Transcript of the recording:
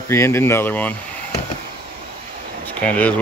Into another one. This kind of is.